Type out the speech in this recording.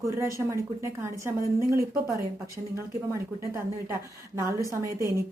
ഒരു പ്രാവശ്യം മണിക്കുട്ടനെ കാണിച്ചാൽ മതി നിങ്ങളിപ്പോൾ പറയും. പക്ഷെ നിങ്ങൾക്കിപ്പോൾ മണിക്കുട്ടനെ തന്നു വിട്ടാൽ നാളൊരു സമയത്ത് എനിക്ക്